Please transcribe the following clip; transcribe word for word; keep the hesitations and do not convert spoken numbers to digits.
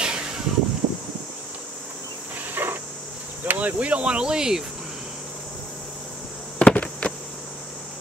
They're like, we don't want to leave.